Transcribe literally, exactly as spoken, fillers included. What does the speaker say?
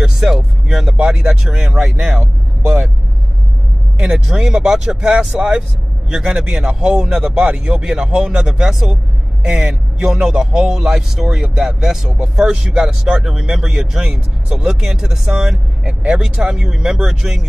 Yourself. You're in the body that you're in right now. But in a dream about your past lives, you're gonna be in a whole nother body. You'll be in a whole nother vessel, and you'll know the whole life story of that vessel. But first, you gotta start to remember your dreams. So look into the sun, and every time you remember a dream, you